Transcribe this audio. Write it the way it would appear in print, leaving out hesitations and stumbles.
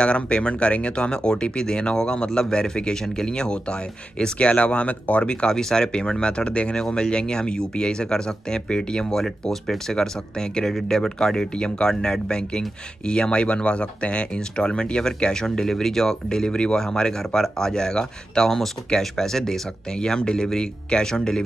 अगर हम पेमेंट करेंगे तो हमें OTP देना होगा, मतलब वेरिफिकेशन के लिए होता है। इसके अलावा हमें और भी काफ़ी सारे पेमेंट मेथड देखने को मिल जाएंगे। हम UPI से कर सकते हैं, Paytm wallet, postpaid से कर सकते हैं, credit debit card, ATM card, net banking, EMI बनवा सकते हैं, इंस्टॉलमेंट या फिर cash on delivery. जो डिलीवरी बॉय हमारे घर पर आ जाएगा तब हम उसको कैश पैसे दे सकते हैं। ये हम cash on delivery.